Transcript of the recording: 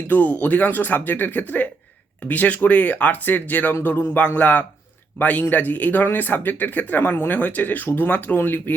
কিন্তু অধিকাংশ সাবজেক্টের ক্ষেত্রে, বিশেষ করে আর্টসের যেরকম ধরুন বাংলা বা ইংরাজি, এই ধরনের সাবজেক্টের ক্ষেত্রে আমার মনে হয়েছে যে শুধুমাত্র অনলি।